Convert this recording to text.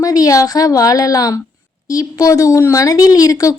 நிம்மதியாக வாழலாம். இப்போது உன் மனதில் இருக்க.